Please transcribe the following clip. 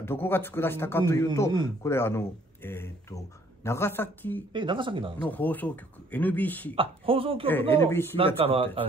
どこが作らしたかというと、これ長崎長崎なんですか？の放送局 NBC。あ、放送局の NBC なんかのあ